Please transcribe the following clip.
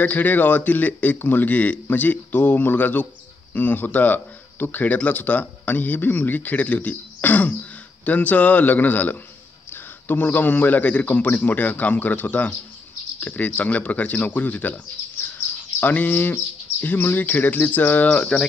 त्या खेडेगावातील एक मुलगी, म्हणजे तो मुलगा जो होता तो खेड्यातलाच होता आणि ही बी मुलगी खेड्यातली होती. त्यांचं लग्न झालं. तो मुलगा मुंबईला काहीतरी कंपनीत मोठ्या काम करत होता, काहीतरी चांगल्या प्रकारची नोकरी होती त्याला. आणि ही मुलगी खेड्यातलीच, त्याने.